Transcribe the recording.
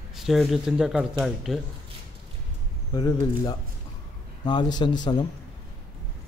സ്റ്റേഡിയത്തിന്റെ ഒക്കെ അടുത്തായിട്ട് ഒരു വില്ല, 4 സെൻറ്റ് സ്ഥലം.